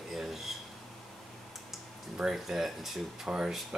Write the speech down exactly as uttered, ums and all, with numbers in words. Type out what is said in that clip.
Is break that in two parts.